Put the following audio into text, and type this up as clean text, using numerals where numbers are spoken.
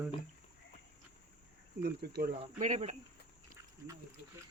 ಇನ್ನೊಂದು ತೋಡ. ಬೇಡ ಬೇಡ.